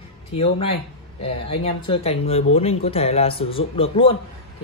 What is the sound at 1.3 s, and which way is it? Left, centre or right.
Speech, centre.